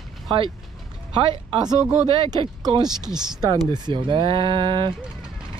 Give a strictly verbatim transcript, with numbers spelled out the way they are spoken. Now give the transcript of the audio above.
はいはい、あそこで結婚式したんですよね。